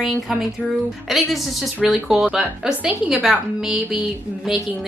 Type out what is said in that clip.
Coming through. I think this is just really cool, but I was thinking about maybe making